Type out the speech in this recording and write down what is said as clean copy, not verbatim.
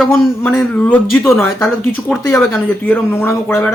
যখন মানে লজ্জিত নয়, তাহলে কিছু করতে যাবে কেন যে তুই এরকম নোংরামো করে বেড়া।